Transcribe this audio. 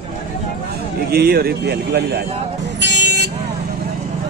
एक ये और एक हल्की वाली लाए।